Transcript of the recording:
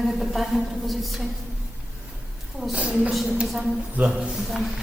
Питання, пропозиції? Голосуємо. Ющенко за. За. За.